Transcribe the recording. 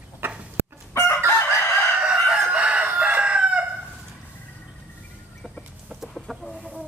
(no speech)